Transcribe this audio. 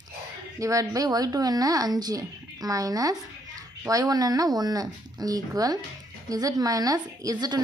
Divide by Y two என்ன? அஞ்சு. Minus Y one என்ன? ஒன்று. Equal Z minus Z.